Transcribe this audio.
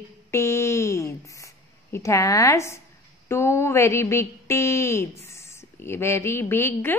Teeth. It has two very big teeth. Very big.